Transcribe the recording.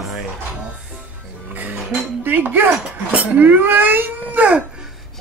これがうまいんだ。